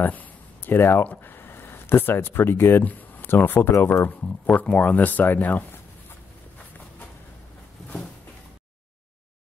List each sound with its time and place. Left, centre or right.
0.0 s speech: left
4.2 s speech: left